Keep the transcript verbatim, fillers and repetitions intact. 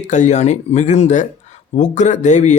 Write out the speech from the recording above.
கல்யாணி மிகுந்த உக்ர தேவி.